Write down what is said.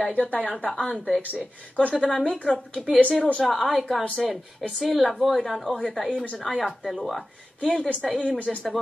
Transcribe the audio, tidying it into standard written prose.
Jota ei anneta anteeksi. Koska tämä mikrosiru saa aikaan sen, että sillä voidaan ohjata ihmisen ajattelua. Kiltistä ihmisestä voi